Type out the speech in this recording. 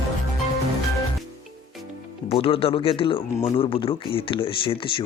बोदवड तालुक्यातील मनूर बुद्रुक येथील शेत.